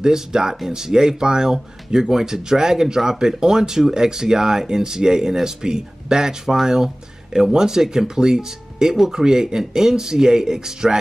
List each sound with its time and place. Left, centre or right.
0.0 s speech: centre